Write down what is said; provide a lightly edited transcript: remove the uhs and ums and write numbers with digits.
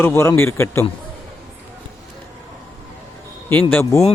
ஒருபுறம் இருக்கட்டும். இந்த பூமி.